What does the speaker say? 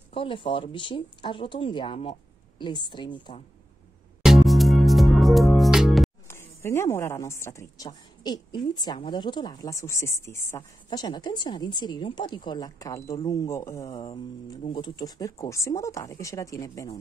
Con le forbici arrotondiamo le estremità. Prendiamo ora la nostra treccia e iniziamo ad arrotolarla su se stessa, facendo attenzione ad inserire un po' di colla a caldo lungo tutto il percorso, in modo tale che ce la tiene bene.